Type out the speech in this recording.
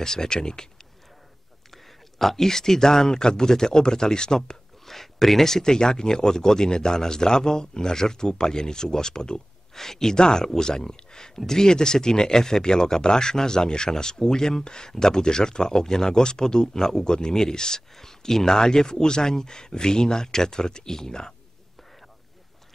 Svećenik. A isti dan kad budete obrtali snop, prinesite jagnje od godine dana zdravo na žrtvu paljenicu Gospodu. I dar uzanj, 2 desetine efe bijeloga brašna zamiješana s uljem, da bude žrtva ognjena Gospodu na ugodni miris, i naljev uzanj vina četvrt ina.